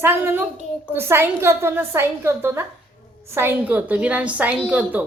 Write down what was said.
सांग ना. तू साईन करतो ना? साईन करतो ना? साईन करतो विरांश, साईन करतो.